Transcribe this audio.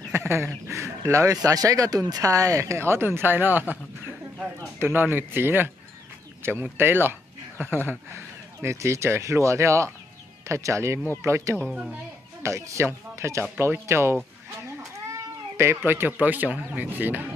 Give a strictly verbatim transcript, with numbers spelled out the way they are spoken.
Lỡ xả sấy có tuần xai, ở tuần xai nó. Tụi nó nửa chỉ nữa, chờ muốn té lò. Nửa chỉ trời lùa thế đó. Thay trả đi mua bao châu tới xong, thay trả bao châu bé bao châu bao xong nửa chỉ nè.